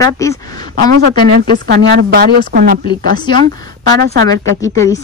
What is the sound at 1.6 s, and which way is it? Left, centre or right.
A woman's voice, right.